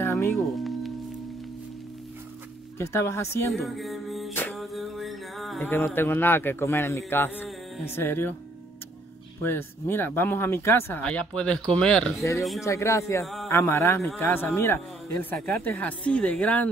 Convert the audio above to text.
Amigo, ¿qué estabas haciendo? Es que no tengo nada que comer en mi casa. ¿En serio? Pues mira, vamos a mi casa. Allá puedes comer. En serio, muchas gracias. Amarás mi casa. Mira, el zacate es así de grande.